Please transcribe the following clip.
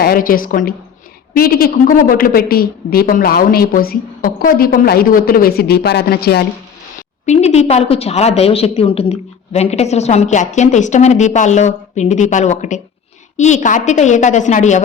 తయారు చేసుకోండి. వీటికి కుంకుమ బొట్లు పెట్టి దీపంలో ఆవు నెయ్యి పోసి ఒక్కో దీపంలో 5 ఒత్తులు వేసి దీపారాధన చేయాలి. పిండి దీపాలకు చాలా దైవశక్తి ఉంటుంది. వెంకటేశ్వర స్వామికి అత్యంత ఇష్టమైన దీపాల్లో పిండి దీపాలు ఒకటే. ఈ కార్తీక ఏకాదశి నాడు.